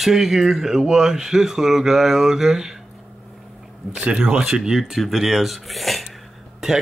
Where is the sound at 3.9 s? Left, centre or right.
Centre.